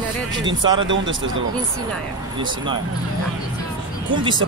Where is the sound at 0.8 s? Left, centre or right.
Right.